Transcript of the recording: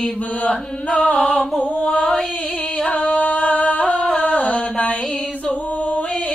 Vườn nó muối này rui.